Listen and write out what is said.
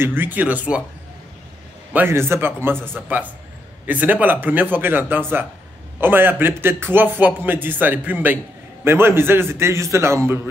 Lui qui reçoit. Moi, je ne sais pas comment ça se passe. Et ce n'est pas la première fois que j'entends ça. On m'a appelé peut-être trois fois pour me dire ça depuis Mbeng. Mais moi, il me disait que c'était juste.